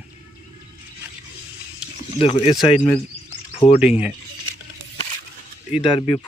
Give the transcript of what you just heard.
देखो इस साइड में फोल्डिंग है, इधर भी।